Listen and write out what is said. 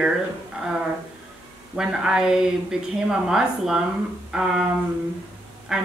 When I became a Muslim, I